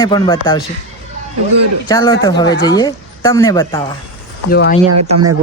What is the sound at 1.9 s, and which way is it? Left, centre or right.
Speech, centre.